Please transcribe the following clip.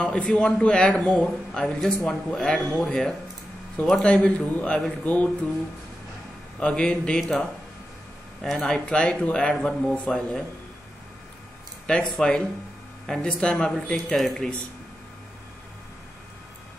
Now if you want to add more, I will just want to add more here. So what I will do, I will go to again data, and I try to add one more file here, text file, and this time I will take territories.